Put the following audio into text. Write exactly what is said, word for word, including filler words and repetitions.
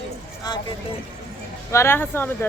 Varahaswamy.